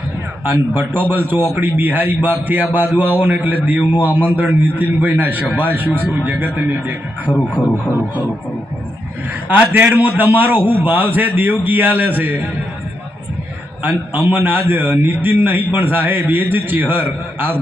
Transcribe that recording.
અને ભટ્ટોબલ ચોકડી બિહારી બાગથી આ બાજુ આવો ને એટલે દેવનું આમંત્રણ નીતિનભાઈના સભા શું શું જગતને દેખ. ખરું ખરું ખરું ખરું ખરું. આ તેડમાં તમારો હું ભાવ છે દેવ કિયાલે છે. અને અમન આજ નીતિન નહીં પણ સાહેબ એ જ ચેહર આ.